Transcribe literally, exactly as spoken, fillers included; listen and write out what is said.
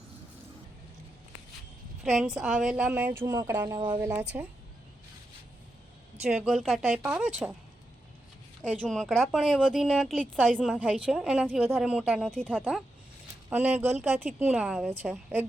Friends, આવેલા મેં ઝુમકડાના વાવેલા છે, જે ગલકા ટાઈપ આવે છે એ ઝુમકડા, પણ એ વધીને આટલી જ સાઇઝમાં થાય છે, એનાથી વધારે મોટા નથી થતા અને ગલકાથી કૂણા આવે છે. એક.